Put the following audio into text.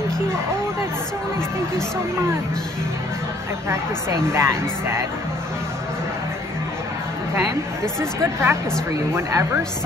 Thank you. Oh, that's so nice. Thank you so much. I practice saying that instead. Okay? This is good practice for you. Whenever